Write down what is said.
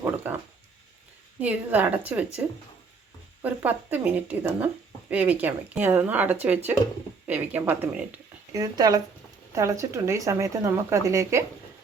കൊടുക്കാം. ഇനി ഇത് അടച്ച് വെച്ച് ഒരു 10 മിനിറ്റ് ഇതൊന്ന് വേവിക്കാൻ വെക്കും. ഇനി അതൊന്ന് അടച്ച് വെച്ച് വേവിക്കാം 10 മിനിറ്റ്. ഇത് തിളച്ചിട്ടുണ്ട്. ഈ സമയത്ത് നമുക്കതിലേക്ക്